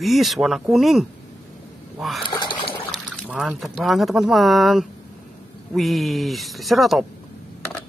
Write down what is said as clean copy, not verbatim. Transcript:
Wih, warna kuning. Wah, mantap banget teman-teman. Wih, Triceratops.